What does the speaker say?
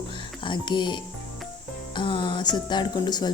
ಹಾಗೆ ಸುತ್ತಾಡಿಕೊಂಡು ಸ್ವಲ್ಪ.